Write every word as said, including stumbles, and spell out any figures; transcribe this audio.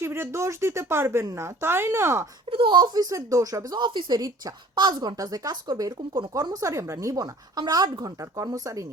শিবিরের দোষ দিতে পারবেন না, তাই না? এটা তো অফিসের দোষ হবে, অফিসের ইচ্ছা। পাঁচ ঘন্টা যে কাজ করবে এরকম কোনো কর্মচারী আমরা নিব না, আমরা আট ঘন্টার কর্মচারী।